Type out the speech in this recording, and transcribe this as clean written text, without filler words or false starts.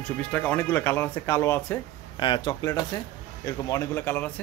320 টাকা। অনেকগুলো কালার আছে, কালো আছে, চকলেট আছে, এরকম অনেকগুলো কালার আছে।